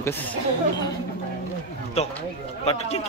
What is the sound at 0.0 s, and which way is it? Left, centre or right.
Speech, centre.